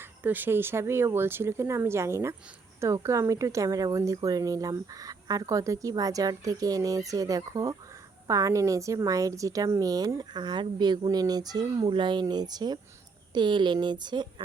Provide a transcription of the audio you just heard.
তো সেই হিসাবেই ও বলছিল কিনা আমি জানি না। তো ওকেও আমি একটু ক্যামেরাবন্দি করে নিলাম। আর কত কি বাজার থেকে এনেছে দেখো, পান এনেছে মায়ের যেটা মেন, আর বেগুন এনেছে, মূলা এনেছে, তেল এনেছে।